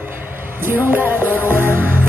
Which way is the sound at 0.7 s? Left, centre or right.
Right.